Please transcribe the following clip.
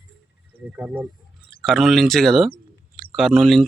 కర్నూలు నుంచి కదా, కర్నూలు నుంచి.